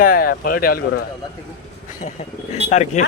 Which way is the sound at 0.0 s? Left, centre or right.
Left.